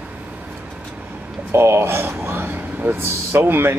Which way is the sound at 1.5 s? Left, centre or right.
Right.